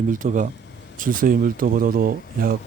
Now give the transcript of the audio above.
밀도가 질소의 밀도보다도 약